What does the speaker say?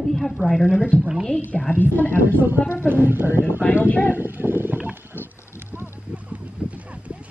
We have rider number 28, Gabby, and Ever So Clever for the third and final trip.